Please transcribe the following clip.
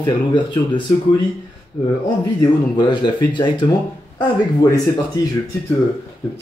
Faire l'ouverture de ce colis en vidéo, donc voilà, je la fais directement avec vous. Allez, c'est parti, j'ai le petit.